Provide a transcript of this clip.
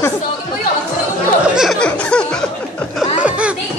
So, iba yung. Thank